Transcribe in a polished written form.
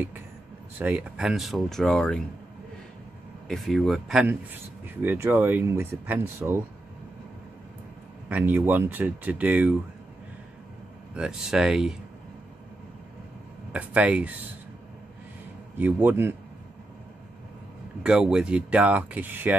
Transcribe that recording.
Say a pencil drawing. If you were drawing with a pencil and you wanted to do, let's say, a face, you wouldn't go with your darkest shade.